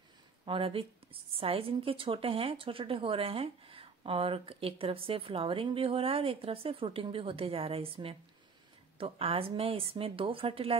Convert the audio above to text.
और अभी साइज इनके छोटे हैं, छोटे छोटे हो रहे हैं और एक तरफ से फ्लावरिंग भी हो रहा है और एक तरफ से फ्रूटिंग भी होते जा रहा है इसमें। तो आज मैं इसमें दो फर्टिलाइजर।